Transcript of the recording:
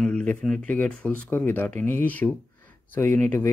Will definitely get full score without any issue. So you need to wait.